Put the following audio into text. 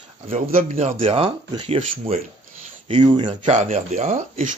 Avec Uvda Binardea, Vechiev Shmuel. Il y a eu un cas à Nehardea, et